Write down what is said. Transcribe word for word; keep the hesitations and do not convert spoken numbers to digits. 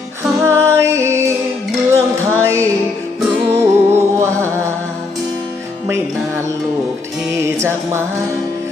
ให้เมืองไทยรู้ว่า ไม่นานลูกที่จากมา